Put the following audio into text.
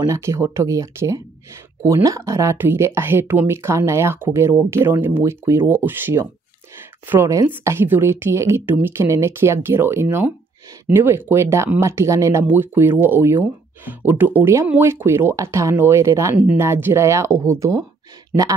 Na kĩhoto gĩake kuona aratũire ahetwo mĩkana ya kũgerwo ngero nĩ mwĩkũĩrwo ũcio. Florence ahithũrĩtie gĩtũmi kĩnene kĩa ngero ĩno nĩwe kwenda matigane na mwĩkũĩrwo ũyũ, ũndũ ũrĩa mwĩkũĩrwo atanoerera na njĩra ya ũhũthũ na.